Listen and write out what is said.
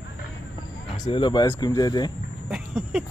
I say you love ice cream, JJ.